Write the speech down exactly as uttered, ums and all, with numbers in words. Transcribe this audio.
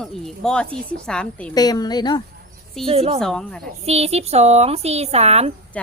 อีกบ่สี่สิบสามเต็ม เต็มเลยเนาะ สี่สิบสองอะไร สี่สิบสองสี่สาม